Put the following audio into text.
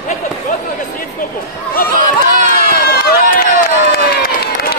Eto ti ga, odmah ga sjeci nogom. Opa!